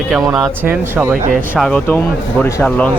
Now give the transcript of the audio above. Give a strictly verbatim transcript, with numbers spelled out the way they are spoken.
কেমন আছেন? সবাইকে স্বাগতম বরিশাল লঞ্চ।